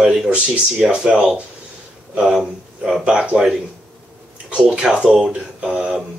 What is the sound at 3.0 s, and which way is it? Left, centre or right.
Speech, centre.